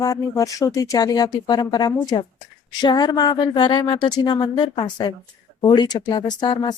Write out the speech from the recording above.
તહેવારની વર્ષોથી ચાલી આવતી પરંપરા મુજબ શહેરમાં આવેલ વેરાઈ માતાજીના મંદિર પાસે હોળી ચકલા વિસ્તારમાં.